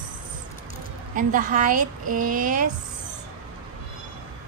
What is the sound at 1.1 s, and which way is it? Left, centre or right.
A woman's voice, right.